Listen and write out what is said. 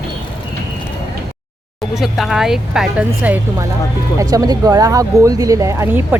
बघू शकता, हा एक पॅटर्न्स आहे तुम्हाला. याच्यामध्ये गळा हा गोल दिलेला आहे आणि ही.